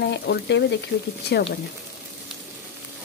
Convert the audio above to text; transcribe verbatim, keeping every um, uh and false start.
ଓଲଟେଇବେ, ଦେଖିବେ କିଛି ହେବନି।